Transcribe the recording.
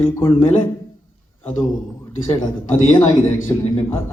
ತಿಳ್ಕೊಂಡ್ಮೇಲೆ ಅದು ಡಿಸೈಡ್ ಆಗುತ್ತೆ. ಅದು ಏನಾಗಿದೆ ಆಕ್ಚುಲಿ ನಿಮ್ಮ?